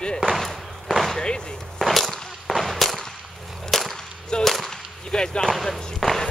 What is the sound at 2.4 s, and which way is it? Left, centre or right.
Firecracker, centre.